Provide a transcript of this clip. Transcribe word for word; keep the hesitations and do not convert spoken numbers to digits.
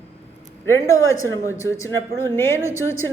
రెండవ వచనము చూచినప్పుడు, నేను చూచిన.